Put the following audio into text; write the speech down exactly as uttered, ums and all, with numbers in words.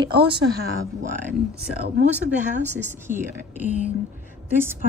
They also have one. So most of the houses here in this part.